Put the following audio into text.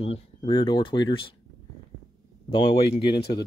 Rear door tweeters. The only way you can get into the